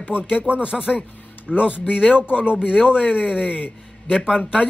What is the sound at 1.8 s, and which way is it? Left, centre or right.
A man's voice, right.